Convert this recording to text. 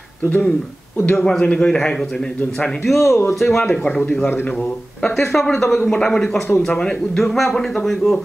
त्यो जुन उद्योगमा चाहिँ गइरहेको चाहिँ जुन छ नि त्यो चाहिँ उहाँले कटौती गरिदिनु भयो। र त्यसमा पनि तपाईँको मोटामोटी कस्तो हुन्छ भने उद्योगमा पनि तपाईँको।